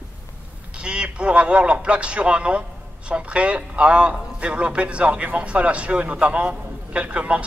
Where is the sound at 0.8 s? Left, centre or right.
Right.